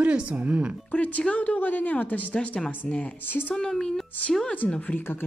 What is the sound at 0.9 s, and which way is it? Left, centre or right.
Speech, left.